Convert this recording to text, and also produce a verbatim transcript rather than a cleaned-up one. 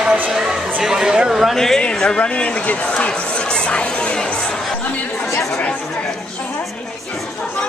They're running in. They're running in to get seats. It's exciting.